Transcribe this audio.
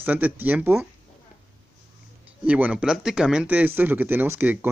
Bastante tiempo. Y bueno, prácticamente esto es lo que tenemos que